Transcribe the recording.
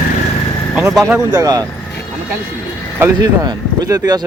আপনার বাসা কোন জায়গা? আমি কালিশি। খালিশি থাকেন, ওই যে এদিকে আসেন।